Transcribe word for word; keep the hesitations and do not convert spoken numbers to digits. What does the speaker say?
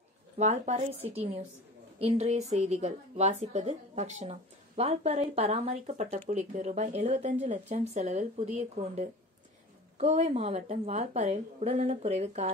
Valparai city news இன்றைய செய்திகள் வாசிப்பது பக்ஷனா. வால்பாறையில் பராமரிக்கப்பட்ட புலிக்கு ரூபாய் எழுபத்தஞ்சு லட்சம் செலவில் புதிய கூண்டு. கோவை மாவட்டம் வால்பாறையில் உடல்நலக்குறைவு.